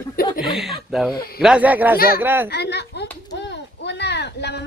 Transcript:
Gracias, gracias, gracias. Una, la mamá.